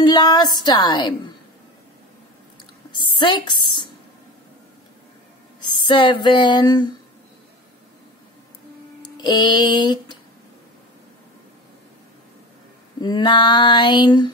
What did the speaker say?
Last time. 6, 7, 8, 9.